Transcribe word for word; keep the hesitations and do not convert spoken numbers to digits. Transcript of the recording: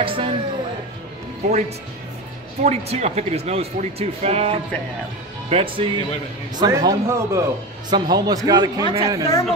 Jackson, forty, forty-two, I'm picking his nose, forty-two Fab, Fab. Betsy, some Random home, hobo. Some homeless guy that came in. And